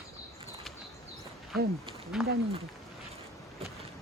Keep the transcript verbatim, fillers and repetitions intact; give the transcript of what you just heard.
뱀, 인간인데.